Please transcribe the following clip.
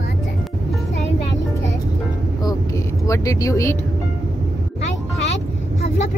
Water. Because I'm very thirsty. Okay. What did you eat? I had halwa.